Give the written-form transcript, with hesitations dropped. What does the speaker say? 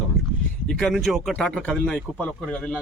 ఇక్కడ నుంచి ఒక్క ట్రాక్టర్ కదిలినా, ఈ కుప్పలు ఒక్కటి కదిలినా.